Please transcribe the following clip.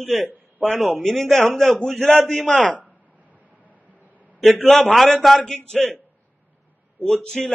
છે, પણ આનો મિનિંગ સમજાવ ગુજરાતીમાં. એટલા ભારે તાર્કિક છે. ઓછી.